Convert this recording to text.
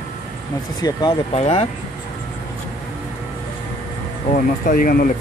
No sé si acaba de pagar o no está llegando.